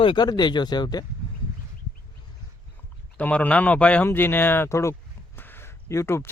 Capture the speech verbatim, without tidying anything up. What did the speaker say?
કરી દેજો છેવટે. તમારો નાનો ભાઈ સમજીને થોડુંક યુટ્યુબ.